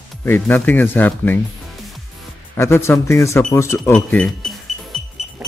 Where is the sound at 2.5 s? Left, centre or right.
Centre.